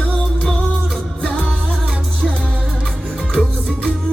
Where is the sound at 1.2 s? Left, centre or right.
Left.